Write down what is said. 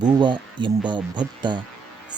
ಬೂವ ಎಂಬ ಭಕ್ತ.